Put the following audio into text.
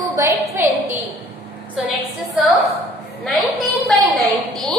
By 20. So next sum 19 by 19.